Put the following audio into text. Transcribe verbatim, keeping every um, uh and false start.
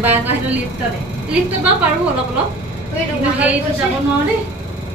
বা আকৌ সেইটো লিফ্টতে, লিফ্টত বাৰু পাৰোঁ অলপ অলপ, কিন্তু সেইটো যাব নোৱাৰো দেই।